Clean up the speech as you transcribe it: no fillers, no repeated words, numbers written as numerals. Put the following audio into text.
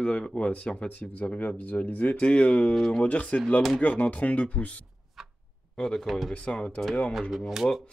Ouais, si en fait, si vous arrivez à visualiser, c'est, on va dire, c'est de la longueur d'un 32 pouces. Ah d'accord, il y avait ça à l'intérieur, moi je le mets en bas.